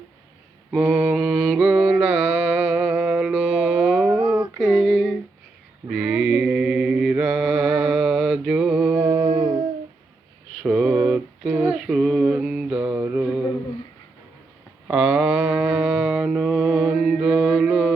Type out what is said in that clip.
মঙ্গলালোকে বিরাজ সত্য সুন্দর আনন্দ।